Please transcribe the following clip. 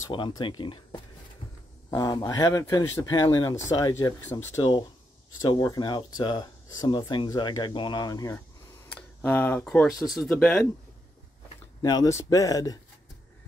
What I'm thinking. I haven't finished the paneling on the sides yet because I'm still working out some of the things that I got going on in here. Of course, this is the bed. Now this bed